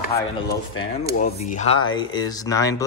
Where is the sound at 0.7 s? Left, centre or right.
Left.